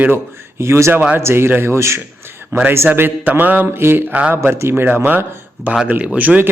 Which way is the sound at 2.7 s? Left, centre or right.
Right.